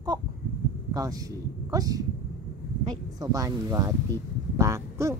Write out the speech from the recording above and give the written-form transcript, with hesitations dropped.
こ、ゴシゴシ。はい、そばにはティッパくん。